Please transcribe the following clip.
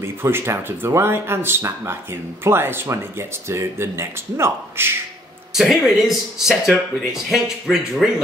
Be pushed out of the way and snap back in place when it gets to the next notch. So here it is, set up with its H-bridge ring.